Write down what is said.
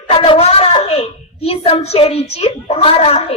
तलवार आहे, ही समशेरीची धार आहे.